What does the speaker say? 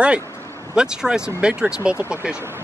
All right, let's try some matrix multiplication.